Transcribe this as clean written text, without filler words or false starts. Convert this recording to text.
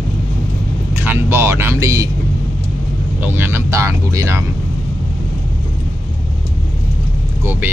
คันบ่อน้ำดี โรงงานน้ำตาลบุรีรัมย์ โกเบ